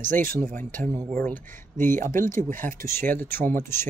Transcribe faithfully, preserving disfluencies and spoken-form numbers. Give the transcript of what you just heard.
Of our internal world, the ability we have to share the trauma, to share